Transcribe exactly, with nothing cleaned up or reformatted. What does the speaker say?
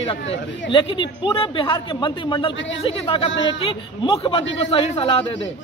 रखते, लेकिन ये पूरे बिहार के मंत्रिमंडल की किसी की ताकत नहीं है कि मुख्यमंत्री को सही सलाह दे दे।